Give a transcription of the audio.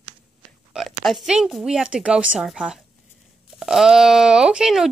I think we have to go, Sourpuff. Okay, no.